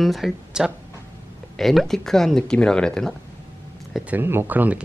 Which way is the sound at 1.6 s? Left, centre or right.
Centre.